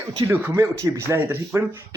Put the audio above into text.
Uthilo, ঘুমে উঠি বিছনা হিটা ঠিক কৰিম।